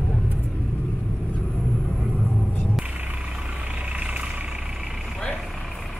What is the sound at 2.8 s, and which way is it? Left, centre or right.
Vehicle, right.